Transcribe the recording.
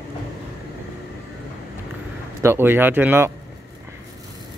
就回下轉咯。